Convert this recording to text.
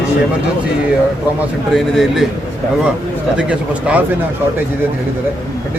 ಈ emergency trauma centre ಏನಿದೆ ಇಲ್ಲಿ ಅಲ್ವಾ, ಅದಕ್ಕೆ ಸ್ವಲ್ಪ ಸ್ಟಾಫಿನ ಶಾರ್ಟೇಜ್ ಇದೆ ಅಂತ ಹೇಳಿದ್ದಾರೆ. ಖಂಡಿತ.